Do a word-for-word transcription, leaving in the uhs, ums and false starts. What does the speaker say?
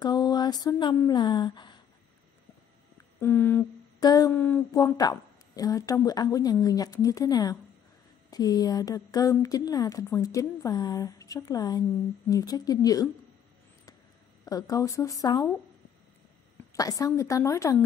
Câu số năm là um, cơm quan trọng uh, trong bữa ăn của nhà người Nhật như thế nào? Thì uh, cơm chính là thành phần chính và rất là nhiều chất dinh dưỡng. Ở câu số sáu, tại sao người ta nói rằng